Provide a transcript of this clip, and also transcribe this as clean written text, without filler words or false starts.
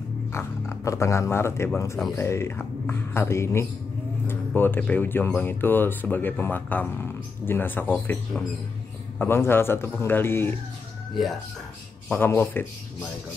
Pertengahan Maret ya Bang, sampai hari ini bahwa TPU Jombang itu sebagai pemakam jenazah COVID Bang. Abang salah satu penggali makam COVID. Kemarin.